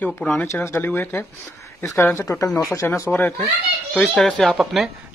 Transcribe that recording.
वो पुराने चैनल्स डले हुए थे, इस कारण से टोटल 900 चैनल्स हो रहे थे। तो इस तरह से आप अपने